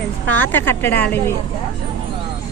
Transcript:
పాత కట్టడాలు ఇవి.